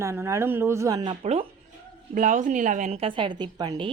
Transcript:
నడుం లూజు అన్నప్పుడు బ్లౌజ్ని ఇలా వెనక సైడ్ తిప్పండి.